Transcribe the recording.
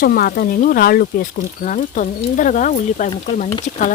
మాత్రం నేను రాళ్ళు ఉప్పు వేసుకుంటున్నాను. తొందరగా ఉల్లిపాయ ముక్కలు మంచి కలర్.